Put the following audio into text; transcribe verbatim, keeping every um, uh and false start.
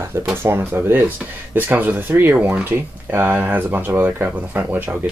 The performance of it is. This comes with a three-year warranty, uh, and it has a bunch of other crap on the front, which I'll get.